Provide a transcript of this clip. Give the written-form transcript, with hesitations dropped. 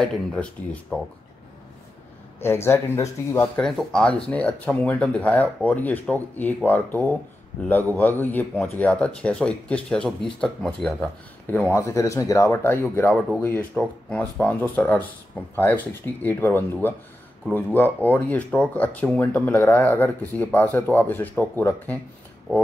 Industry stock, Exide industry की बात करें तो आज इसने अच्छा मोमेंटम दिखाया और ये स्टॉक एक बार तो लगभग ये पहुंच गया था 621 620 तक पहुंच गया था, लेकिन वहां से फिर इसमें गिरावट आई और गिरावट हो गई। ये स्टॉक 568 पर बंद हुआ, क्लोज हुआ और ये स्टॉक अच्छे मोमेंटम में लग रहा है। अगर किसी के पास है तो आप इस स्टॉक को रखें। और